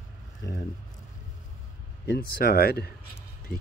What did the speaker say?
And inside,